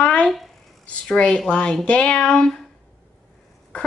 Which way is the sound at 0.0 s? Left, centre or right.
Centre.